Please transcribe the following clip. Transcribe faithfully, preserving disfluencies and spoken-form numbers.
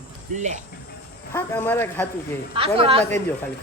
લે. ફાકા મારે કે સાચું કે? કોમેન્ટમાં કહી દો ખાલી.